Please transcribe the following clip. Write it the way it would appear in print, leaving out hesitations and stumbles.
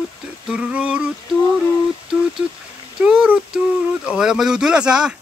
Turururu, turu, tutut, turu, turu. Oh, wala madudulas ha.